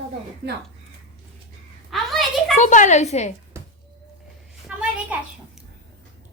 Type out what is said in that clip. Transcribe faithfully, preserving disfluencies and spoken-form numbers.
না। আম্মু, এদিকে। খুব ভালো হয়েছে। আমার এদিকে আসো।